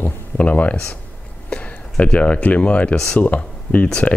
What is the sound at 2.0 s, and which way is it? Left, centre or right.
Speech, left.